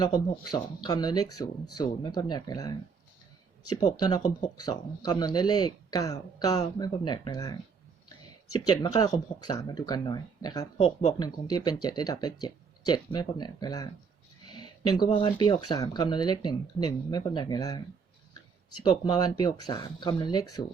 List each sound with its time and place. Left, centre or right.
0.0 s speech: centre
8.5 s speech: centre
18.8 s speech: centre